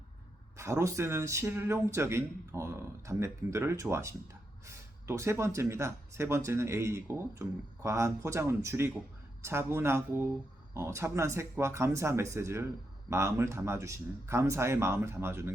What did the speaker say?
바로 쓰는 실용적인 답례품들을 좋아하십니다. 또 세 번째입니다. 세 번째는 A이고 좀 과한 포장은 줄이고 차분하고 차분한 색과 감사 메시지를 마음을 담아주시는, 감사의 마음을 담아주는.